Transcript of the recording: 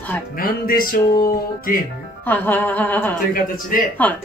なんでしょうゲームという形で、